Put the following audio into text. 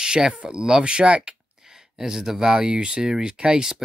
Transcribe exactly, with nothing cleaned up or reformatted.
Chef Love Shack. This is the Value Series case, but